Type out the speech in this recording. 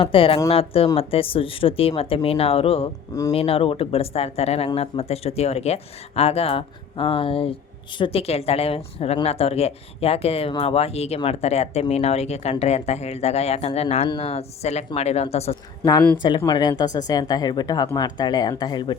ಮತ್ತು ರಂಗನಾಥ್ ಮತ್ತು ಶ್ರುತಿ ಮತ್ತು ಮೀನಾ ಅವರು ಊಟಕ್ಕೆ ಬಡಿಸ್ತಾ ಇರ್ತಾರೆ ರಂಗನಾಥ್ ಮತ್ತು ಶ್ರುತಿ ಅವರಿಗೆ. ಆಗ ಶ್ರುತಿ ಕೇಳ್ತಾಳೆ ರಂಗನಾಥ್ ಅವ್ರಿಗೆ, ಯಾಕೆ ಮಾವ ಹೀಗೆ ಮಾಡ್ತಾರೆ ಅತ್ತೆ ಮೀನಾ ಅವರಿಗೆ ಕಂಡ್ರೆ ಅಂತ ಹೇಳಿದಾಗ, ಯಾಕಂದರೆ ನಾನು ಸೆಲೆಕ್ಟ್ ಮಾಡಿರೋಂಥ ಸೊಸೆ ಅಂತ ಹೇಳಿಬಿಟ್ಟು ಹಾಗೆ ಮಾಡ್ತಾಳೆ ಅಂತ ಹೇಳಿಬಿಟ್ಟು.